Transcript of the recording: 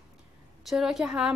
چرا که هم.